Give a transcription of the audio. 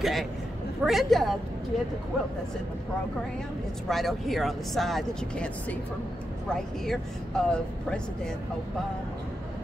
Okay, Brenda did the quilt that's in the program. It's right over here on the side that you can't see from right here of President Obama.